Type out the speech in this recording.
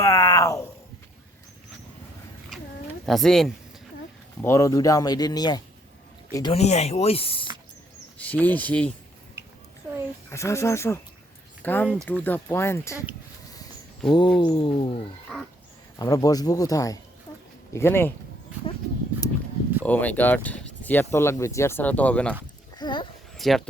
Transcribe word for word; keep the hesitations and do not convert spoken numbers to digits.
তাসিন, বড় দুটা আম এটা নিয়ে আয়, এটা নিয়ে আয়। ওই সেই সেই, আসো আসো আসো, come to the point. ও, আমরা বসবো কোথায়? এখানে? ও মাই গড, চেয়ার তো লাগবে, চেয়ার ছাড়া তো হবে না। চেয়ার।